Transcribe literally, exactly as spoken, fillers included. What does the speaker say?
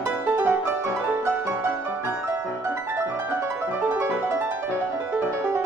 (no speech)